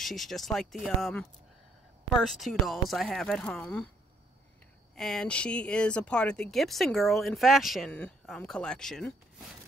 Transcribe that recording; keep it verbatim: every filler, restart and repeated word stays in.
She's just like the um, first two dolls I have at home. And she is a part of the Gibson Girl in Fashion um, collection.